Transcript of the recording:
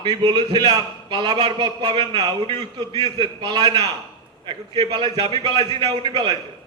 আমি বলেছিলাম পালাবার পথ পাবেন না, উনি উত্তর দিয়েছেন পালায় না। এখন কে পালাইছে? আমি পালাইছি না উনি পালাইছে?